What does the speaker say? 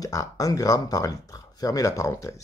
À 1 g par litre. Fermez la parenthèse.